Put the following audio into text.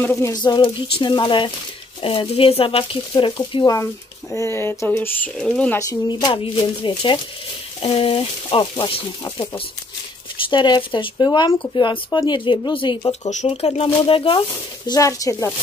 Również zoologicznym, ale dwie zabawki, które kupiłam, to już Luna się nimi bawi, więc wiecie. O, właśnie, a propos. W 4F też byłam, kupiłam spodnie, dwie bluzy i podkoszulkę dla młodego, żarcie dla